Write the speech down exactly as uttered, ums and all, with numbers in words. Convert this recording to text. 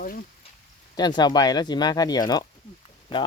จันสาวใบแล้วสิมาค่าเดียวเนาะ เรา